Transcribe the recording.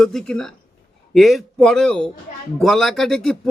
কিনা? এরপরেও গলা কাটে কি?